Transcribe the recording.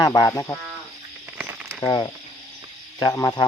5 บาทนะครับ ก็ จะมาท